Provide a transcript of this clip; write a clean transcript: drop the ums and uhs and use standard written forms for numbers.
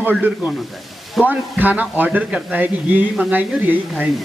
Holder कौन होता है? कौन खाना ऑर्डर करता है कि यही मंगाएंगे और यही खाएंगे?